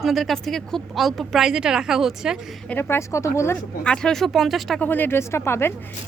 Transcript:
আপনাদের কাছ থেকে খুব অল্প প্রাইস এটা রাখা হচ্ছে। এটা প্রাইস কত বললেন? 1850 টাকা হলে ড্রেসটা পাবেন।